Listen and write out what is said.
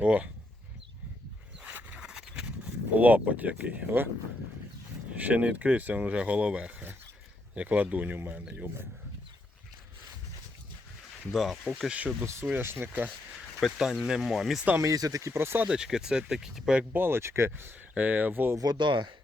О! Лапоть який. О. Ще не відкрився, він вже головеха. Як ладонь у мене, юме. Да, поки що до соняшника питань нема. Містами є такі просадочки, це такі, типу, як балочки. Вода.